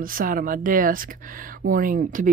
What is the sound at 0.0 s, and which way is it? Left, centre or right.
Speech, right.